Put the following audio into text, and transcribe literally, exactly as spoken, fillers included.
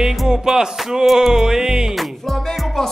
Flamengo passou, hein? Flamengo passou.